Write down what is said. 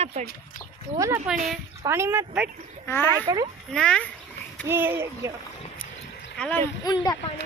પડ. ઓલા પણ એ. પાણીમાં જ પડ. હા. ટ્રાય કરું. ના. એ ગયો. હાલો, ઊંડા પાણી.